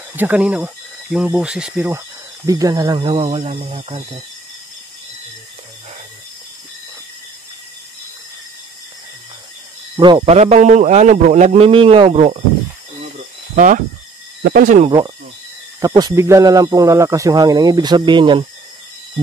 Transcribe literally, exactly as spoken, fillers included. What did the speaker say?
Diyan kanina oh, yung boses pero bigla na lang nawawala mga kanto. Bro, para bang ano bro, nagmimingaw bro. Oo nga bro. Ha? Napansin mo bro? Oh. Tapos bigla na lang pong lalakas yung hangin. Ang ibig sabihin yan,